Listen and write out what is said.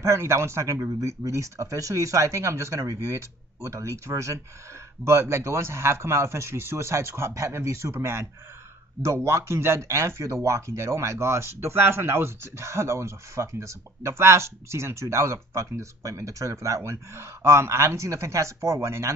Apparently that one's not going to be released officially, so I think I'm just going to review it with a leaked version. But like the ones that have come out officially, Suicide Squad, Batman v Superman, The Walking Dead, and Fear the Walking Dead. Oh my gosh. The Flash one, that one's a fucking disappointment. The Flash Season 2, that was a fucking disappointment. The trailer for that one. I haven't seen the Fantastic Four one, and I